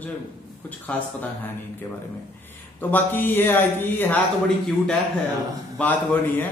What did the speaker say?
मुझे कुछ खास पता है नहीं इनके बारे में। तो बाकी ये है कि है तो बड़ी क्यूट है, बात वो नहीं है।